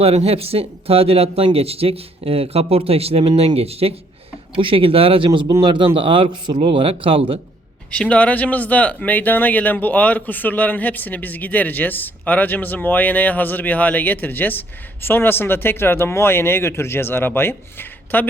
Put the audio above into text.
Bunların hepsi tadilattan geçecek. Kaporta işleminden geçecek. Bu şekilde aracımız bunlardan da ağır kusurlu olarak kaldı. Şimdi aracımızda meydana gelen bu ağır kusurların hepsini biz gidereceğiz. Aracımızı muayeneye hazır bir hale getireceğiz. Sonrasında tekrardan muayeneye götüreceğiz arabayı. Tabii.